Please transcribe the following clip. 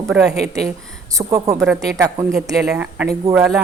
खोबरं आहे ते सुकं खोबरं ते टाकून घेतलेलं आहे आणि गुळाला.